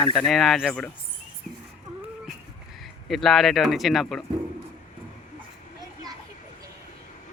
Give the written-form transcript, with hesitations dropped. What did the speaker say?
అంత నేను ఆడేటప్పుడు ఇట్లా ఆడేటోడిని చిన్నప్పుడు.